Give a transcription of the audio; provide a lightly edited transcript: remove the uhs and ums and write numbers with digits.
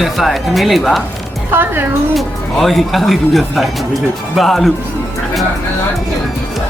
စားထမင်းလေးပါ ထားတယ်ဘူး ဟောဒီကားစီတူတဲ့စားထမင်းလေးပါလို့။